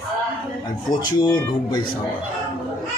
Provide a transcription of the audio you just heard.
আমি প্রচুর ঘুম পাইছে আমার।